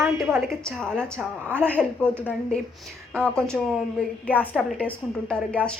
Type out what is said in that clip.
అలాంటి వాళ్ళకి చాలా చాలా హెల్ప్ అవుతుందండి. కొంచెం గ్యాస్ టాబ్లెట్ వేసుకుంటుంటారు, గ్యాస్.